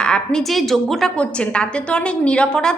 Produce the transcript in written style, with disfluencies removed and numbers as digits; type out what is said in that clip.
আপনি যে যজ্ঞটা করছেন তাতে তো অনেক নিরপরাধ।